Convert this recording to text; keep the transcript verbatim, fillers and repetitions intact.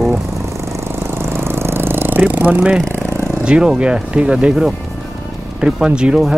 Trip one में zero हो गया है, ठीक है, देख रहे हो trip one zero है।